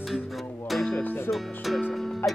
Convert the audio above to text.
You know what? You should have seven. So I should have seven. I